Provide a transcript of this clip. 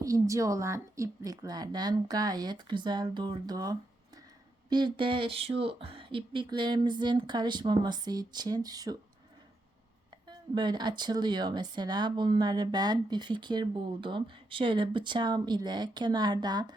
İnce olan ipliklerden gayet güzel durdu. Bir de şu ipliklerimizin karışmaması için şu böyle açılıyor mesela. Bunları ben bir fikir buldum. Şöyle bıçağım ile kenardan.